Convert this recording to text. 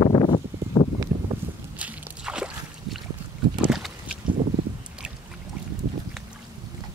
(no speech)